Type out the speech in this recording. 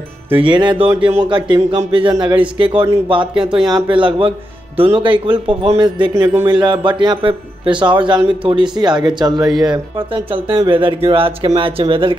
तो ये नहीं दोनों टीमों का टीम कंपेरिजन। अगर इसके अकॉर्डिंग बात करें तो यहाँ पे लगभग दोनों का इक्वल परफॉर्मेंस देखने को मिल रहा है, बट यहाँ पे पेशावर जालमी थोड़ी सी आगे चल रही है। बढ़ते हैं, चलते हैं वेदर की ओर। आज के मैच वेदर।